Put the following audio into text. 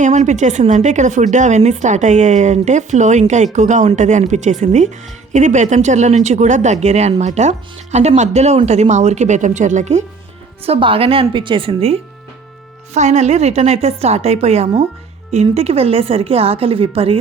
ఏమనిపించేసింది అంటే ఇక్కడ ఫుడ్ అవన్నీ స్టార్ట్ అయ్యాయి అంటే ఫ్లో ఇంకా ఎక్కువగా ఉంటుంది అనిపించేసింది. ఇది బేతంచెర్ల నుంచి కూడా దగ్గరే అనమాట, అంటే మధ్యలో ఉంటుంది మా ఊరికి బేతంచెర్లకి. సో బాగానే అనిపించేసింది. ఫైనల్లీ రిటర్న్ అయితే స్టార్ట్ అయిపోయాము. ఇంటికి వెళ్ళేసరికి ఆకలి విపరీతంగా.